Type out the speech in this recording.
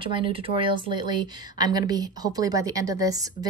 Of my new tutorials lately. I'm going to be, hopefully by the end of this video,